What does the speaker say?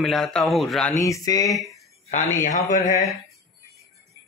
मिलाता हूँ रानी से। रानी यहाँ पर है।